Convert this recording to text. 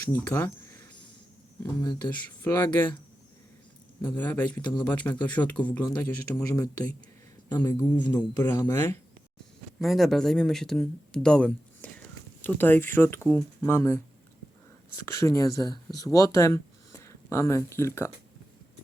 Łucznika. Mamy też flagę. Dobra, wejdźmy tam, zobaczmy, jak to w środku wygląda. Gdzieś jeszcze możemy tutaj, mamy główną bramę. No i dobra, zajmiemy się tym dołem. Tutaj w środku mamy skrzynię ze złotem. Mamy kilka.